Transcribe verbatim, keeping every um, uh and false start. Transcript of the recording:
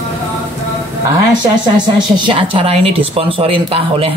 Ah, saya, saya, saya, saya, acara ini disponsori entah oleh.